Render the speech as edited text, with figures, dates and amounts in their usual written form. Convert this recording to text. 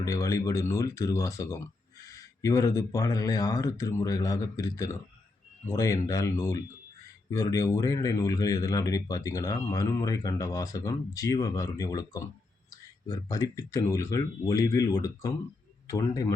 வழிபடு நூல் திருவாசகம். இவரது பாடல்களை 6 திருமுறைகளாக பிரித்தனர். முறை என்றால் நூல். இவருடைய உரைநடை நூல்கள் எதெல்லாம் அப்படின்னு பார்த்தீங்கன்னா மனுமுறை கண்ட வாசகம், ஜீவகாருண்ய ஒழுக்கம். இவர் பதிப்பித்த நூல்கள் ஒளிவில் ஒடுக்கம், தொண்டை.